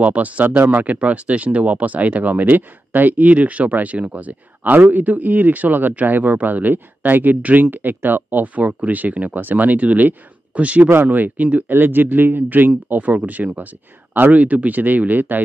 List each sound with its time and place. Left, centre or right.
0.0 s speech: right
11.7 s speech: right